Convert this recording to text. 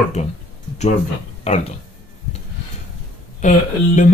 أردن.